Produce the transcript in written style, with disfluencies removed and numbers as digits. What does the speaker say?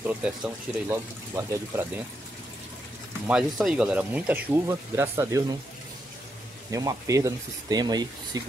Proteção, tirei logo, guardei ali pra dentro. Mas isso aí, galera, muita chuva, graças a Deus não nenhuma perda no sistema aí.